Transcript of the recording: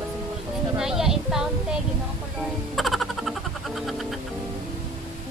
Hinaya in town te, Ginoo ko Lord.